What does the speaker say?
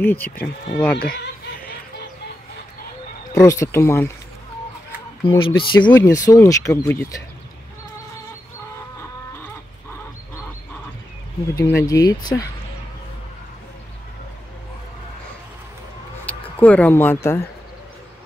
Видите, прям влага. Просто туман. Может быть, сегодня солнышко будет. Будем надеяться. Какой аромат, а?